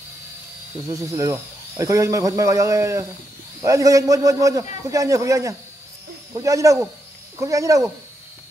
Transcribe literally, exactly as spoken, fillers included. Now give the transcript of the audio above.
슬슬슬슬 내려와. 아니, 거기 하지 말고, 하지 말고, 야, 야, 야, 야. 아니, 거기 하지 마, 하지 마, 하지 마, 하지 마. 거기 아니야, 거기 아니야. 거기 아니라고. 거기 아니라고.